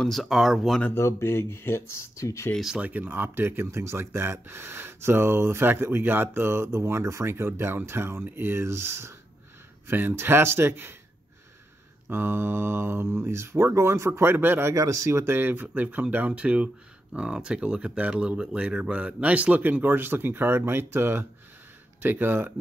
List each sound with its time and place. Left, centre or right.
0.0 s speech: centre
0.9 s speech: left
2.8 s speech: right
12.1 s speech: right
14.8 s speech: right
15.3 s speech: right